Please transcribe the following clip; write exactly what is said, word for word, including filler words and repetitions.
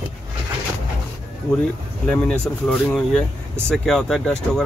पूरी lamination flooring हुई है। इससे क्या होता है, डस्ट वगैरह।